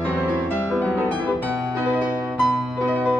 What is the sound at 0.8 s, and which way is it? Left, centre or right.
Music, centre.